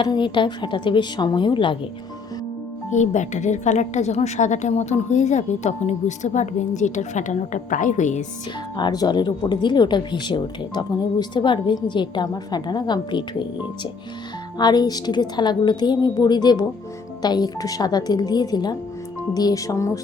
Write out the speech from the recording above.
কারণ এটা ফেটাতে বেশ সময়ও লাগে। এই ব্যাটারের কালারটা যখন সাদাটে মতন হয়ে যাবে তখনই বুঝতে পারবেন যে এটার ফেটানোটা প্রায় হয়ে এসছে। আর জলের উপরে দিলে ওটা ভেসে ওঠে, তখনই বুঝতে পারবেন যে এটা আমার ফেটানো কমপ্লিট হয়ে গিয়েছে। আর এই স্টিলের থালাগুলোতেই আমি বড়ি দেব, তাই একটু সাদা তেল দিয়ে দিলাম। দিয়ে সমস্ত